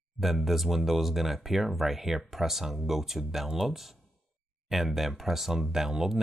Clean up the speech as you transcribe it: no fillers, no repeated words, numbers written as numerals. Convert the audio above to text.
Then this window is gonna appear right here. Press on go to downloads and then press on download.